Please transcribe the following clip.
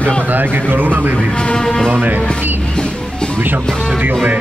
बताया कि कोरोना में भी उन्होंने विषम परिस्थितियों में।